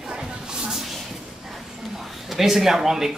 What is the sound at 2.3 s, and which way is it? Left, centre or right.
Speech, centre.